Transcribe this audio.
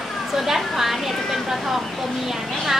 ส่วนด้านขวาเนี่ยจะเป็นปลาทองตัวเมียนะคะ